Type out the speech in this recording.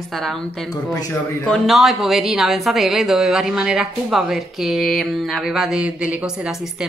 Starà un tempo Colpisce d'aprile, no? con noi, poverina. Pensate che lei doveva rimanere a Cuba perché aveva delle cose da sistemare.